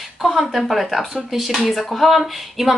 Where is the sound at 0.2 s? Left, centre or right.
Centre.